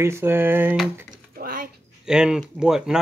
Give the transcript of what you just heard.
Everything. Why? In what,